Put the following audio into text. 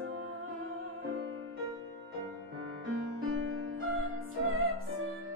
Up and sleeps in.